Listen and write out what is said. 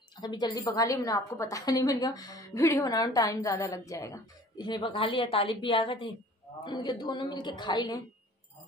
अभी जल्दी पका ली, मैंने आपको पता नहीं, मिल गया वीडियो बनाने टाइम ज़्यादा लग जाएगा, इसलिए पका लिया। तालिब भी आ गए थे, उनके दोनों मिलके खा ही लें।